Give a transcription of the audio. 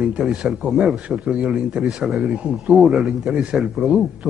Le interesa el comercio, otro día le interesa la agricultura, le interesa el producto.